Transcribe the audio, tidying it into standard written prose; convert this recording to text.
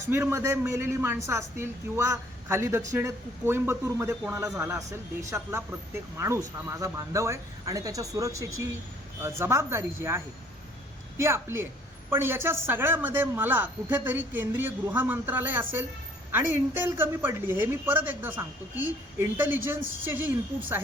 काश्मीरमध्ये मेलेली माणसं असतील किंवा खाली दक्षिणेत कोइंबतूरमध्ये कोणाला झाला असेल, देशातला प्रत्येक माणूस हा माझा बांधव आहे आणि त्याच्या सुरक्षेची जबाबदारी जी आहे ती आपली आहे. पण याच्या सगळ्यामध्ये मला कुठेतरी केंद्रीय गृह मंत्रालय असेल आणि इंटेल कमी पडली, हे मी परत एकदा सांगतो की इंटेलिजन्सचे जे इनपुट्स आहेत.